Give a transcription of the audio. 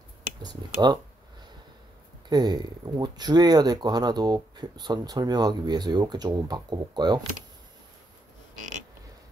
됐습니까? 오케이. 뭐 주의해야 될 거 하나 더 설명하기 위해서 이렇게 조금 바꿔볼까요?